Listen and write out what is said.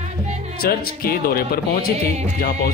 Church के दौरे पर पहुंची थी, जहां।